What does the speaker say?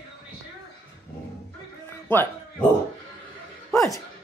What? What?